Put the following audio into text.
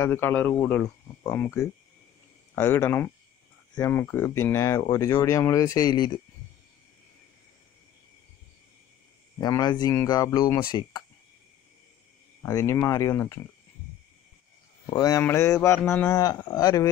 അത് കളറ് കൂടുള്ളൂ. അപ്പോൾ നമുക്ക് അത് ഇടണം. നമുക്ക് പിന്നെ ഒരു ജോഡി നമ്മൾ സെയിൽ ചെയ്ത് നമ്മളെ ജിങ്ക ബ്ലൂ മൊസൈക്ക് അതിന്റെ മാറി വന്നിട്ടുണ്ട്. അപ്പോൾ നമ്മൾ പറഞ്ഞ അറിവ്.